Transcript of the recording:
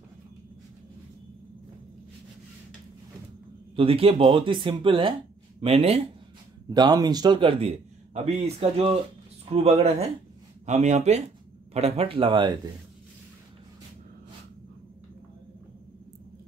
तो देखिए बहुत ही सिंपल है, मैंने डाम इंस्टॉल कर दिए। अभी इसका जो स्क्रू वगैरह है हम यहाँ पे फटाफट लगा देते हैं।